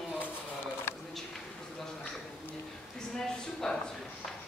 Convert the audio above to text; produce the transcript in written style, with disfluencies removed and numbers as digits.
Значит, ты просто должна все это менять. Ты знаешь всю партию.